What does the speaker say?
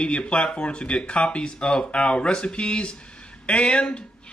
Media platforms to get copies of our recipes. And